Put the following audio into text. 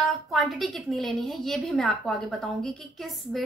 Quantity कितनी लेनी है ये भी मैं आपको आगे बताऊंगी कि किस वेट।